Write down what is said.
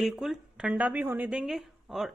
बिल्कुल ठंडा भी होने देंगे और।